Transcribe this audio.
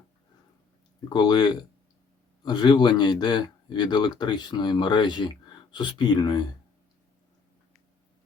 Коли живлення йде від електричної мережі суспільної.